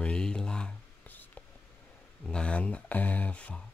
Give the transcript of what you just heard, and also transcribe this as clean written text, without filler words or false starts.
Relaxed than ever.